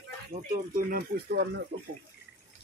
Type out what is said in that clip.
No, to ng pwestuhan na to po.